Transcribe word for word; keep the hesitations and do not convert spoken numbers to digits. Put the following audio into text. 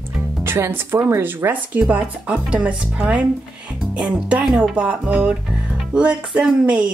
Transformers Rescue Bots Optimus Prime in Dinobot mode looks amazing.